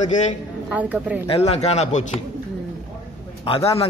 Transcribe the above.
அதுக்கப்புறம் எல்லாம் காணா போச்சு. அதான்.